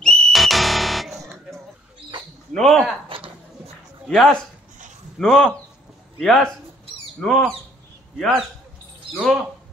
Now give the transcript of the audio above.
No. Yes. No. Yes. No. Yes. No.